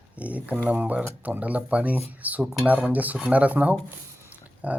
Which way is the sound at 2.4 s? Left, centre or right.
Centre.